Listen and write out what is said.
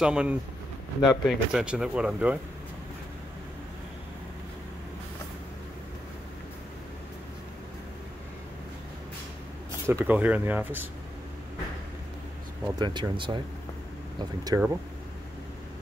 Someone not paying attention to what I'm doing. Typical here in the office. Small dent here on the side. Nothing terrible.